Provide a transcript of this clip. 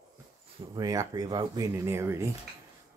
Not very happy about being in here really.